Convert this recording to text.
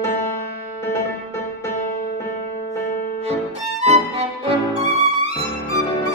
(no speech)